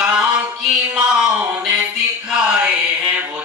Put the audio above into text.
काम की माओ ने दिखाए हैं वो।